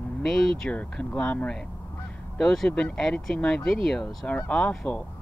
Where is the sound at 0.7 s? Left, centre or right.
Centre.